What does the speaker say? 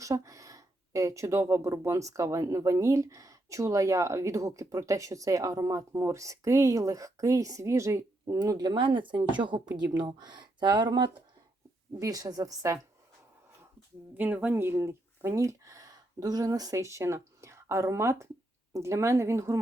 Чудова бурбонська ваніль. Чула я відгуки про те, що цей аромат морський, легкий, свіжий. Ну, для мене це нічого подібного. Цей аромат більше за все. Він ванільний. Ваніль дуже насичена. Аромат для мене він гурманський.